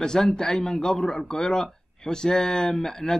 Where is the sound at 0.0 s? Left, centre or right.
Centre.